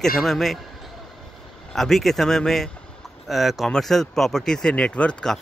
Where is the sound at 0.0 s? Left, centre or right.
Centre.